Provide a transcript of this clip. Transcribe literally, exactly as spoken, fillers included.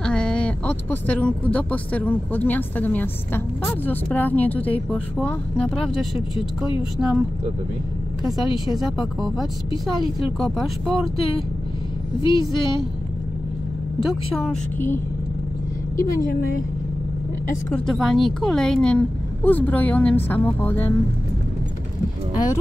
Od posterunku do posterunku, od miasta do miasta. Bardzo sprawnie tutaj poszło, naprawdę szybciutko. Już nam kazali się zapakować, spisali tylko paszporty, wizy do książki i będziemy eskortowani kolejnym uzbrojonym samochodem. No.